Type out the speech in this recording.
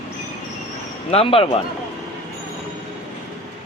Number 1.